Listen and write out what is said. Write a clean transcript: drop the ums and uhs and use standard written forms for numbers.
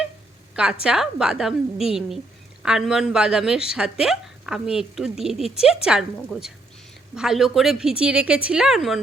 কাঁচা বাদাম দিইনি। আলমন্ড বাদামের সাথে আমি একটু দিয়ে দিচ্ছি চারমগজ। ভালো করে ভিজিয়ে রেখেছিলাম আলমন্ড।